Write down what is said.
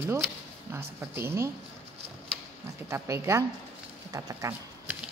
Nah, seperti ini. Nah, kita pegang, kita tekan.